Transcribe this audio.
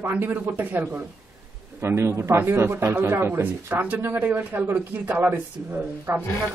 পান্ডিমের উপরটা খেয়াল করো, পান্ডিমের উপরটা হালকা পড়েছে। কাঞ্চনজঙ্ঘাটা এবার খেয়াল করো কি কালার এসেছে, কাঞ্চনজঙ্ঘা।